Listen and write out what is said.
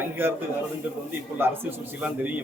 அங்கீகாரத்துக்கு வருதுங்கிறது வந்து இப்போ உள்ள அரசியல் சூழ்ச்சிகள்லாம் தெரியும்.